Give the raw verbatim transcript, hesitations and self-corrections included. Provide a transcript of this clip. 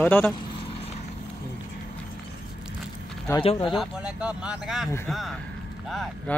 Thôi thôi thôi. Rồi chú, rồi chú. Rồi.